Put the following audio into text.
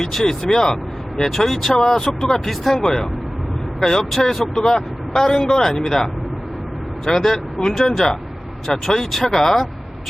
위치에 있으면 저희 차와 속도가 비슷한 거예요. 그러니까 옆차의 속도가 빠른 건 아닙니다. 자, 근데 운전자, 자, 저희 차가